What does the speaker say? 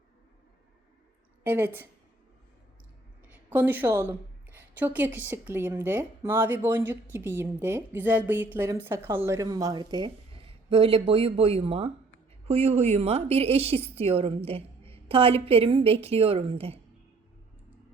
Evet. Konuş oğlum. Çok yakışıklıyım de, mavi boncuk gibiyim de, güzel bıyıklarım sakallarım var de, böyle boyu boyuma, huyu huyuma bir eş istiyorum de. Taliplerimi bekliyorum de.